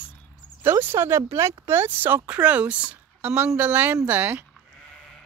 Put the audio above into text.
Those are the blackbirds or crows among the lamb there.